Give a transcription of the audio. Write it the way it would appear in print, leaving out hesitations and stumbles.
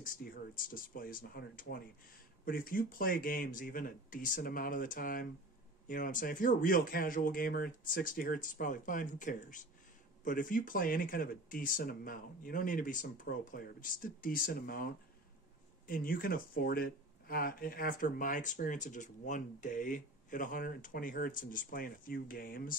60 hertz displays and 120. But if you play games even a decent amount of the time, you know what I'm saying? If you're a real casual gamer, 60 hertz is probably fine. Who cares? But if you play any kind of a decent amount, you don't need to be some pro player, but just a decent amount, and you can afford it, after my experience of just one day at 120 hertz and just playing a few games.